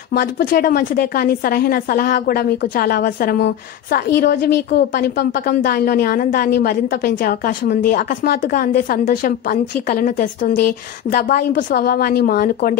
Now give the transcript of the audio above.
మదుపు చేయడం మంచిదే, కానీ సరైన సలహా కూడా మీకు చాలా అవసరము. ఈ రోజు మీకు పని పంపకం దానిలోని ఆనందాన్ని మరింత పెంచే అవకాశం ఉంది. అకస్మాత్తుగా అందే సంతోషం మంచి కలను తెస్తుంది. దబాయింపు స్వభావాన్ని మానుకోండి.